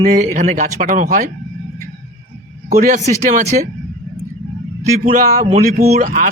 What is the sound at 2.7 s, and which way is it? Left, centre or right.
Speech, right.